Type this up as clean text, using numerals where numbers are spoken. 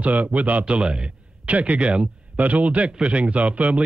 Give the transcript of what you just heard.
Without delay. Check again that all deck fittings are firmly.